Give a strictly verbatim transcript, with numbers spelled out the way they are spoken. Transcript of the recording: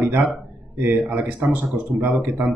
Eh, a la que estamos acostumbrados, que tanto